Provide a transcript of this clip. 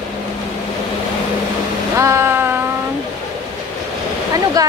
Ano ga?